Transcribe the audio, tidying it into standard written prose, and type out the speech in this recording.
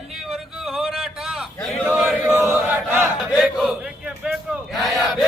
ಎಲ್ಲಿವರೆಗೂ ಹೋರಾಟ? ಬೇಕೇ ಬೇಕು.